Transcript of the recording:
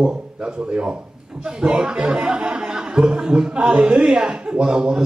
That's what they are. Start there. But Hallelujah. What I want to